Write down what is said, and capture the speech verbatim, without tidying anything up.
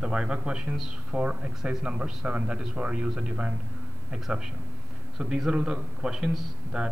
The Viva questions for exercise number seven, that is for user defined exception. So these are all the questions that